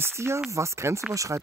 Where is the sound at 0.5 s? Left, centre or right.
Right.